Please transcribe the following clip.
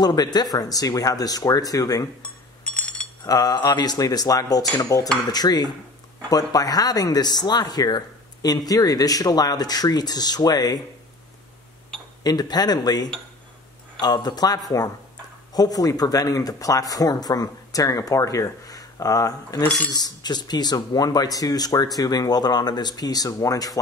Little bit different. See, we have this square tubing. Obviously, this lag bolt's going to bolt into the tree, but by having this slot here, in theory, this should allow the tree to sway independently of the platform, hopefully preventing the platform from tearing apart here. And this is just a piece of 1x2 square tubing welded onto this piece of 1-inch.